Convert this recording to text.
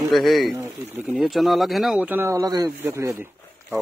लेकिन ये चना अलग है ना, वो चना अलग है, देख लिया दे।